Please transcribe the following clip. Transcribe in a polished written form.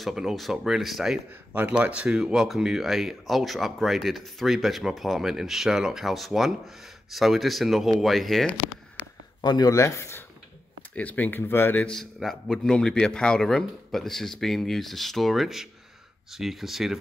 Allsopp and Allsopp Real Estate. I'd like to welcome you a ultra upgraded three-bedroom apartment in Sherlock House 1. So we're just in the hallway here. On your left, it's been converted. That would normally be a powder room, but this is being used as storage. So you can see they've